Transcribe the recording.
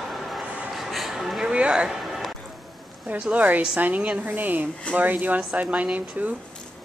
And here we are. There's Lori signing in her name. Lori, do you want to sign my name too?